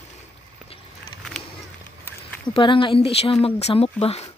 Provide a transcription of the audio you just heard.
Para nga hindi siya magsamok ba.